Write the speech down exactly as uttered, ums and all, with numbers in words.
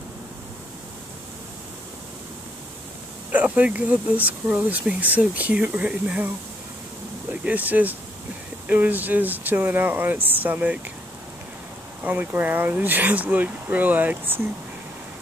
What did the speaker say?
Oh my god, this squirrel is being so cute right now. Like, it's just, it was just chilling out on its stomach on the ground and just like relaxing.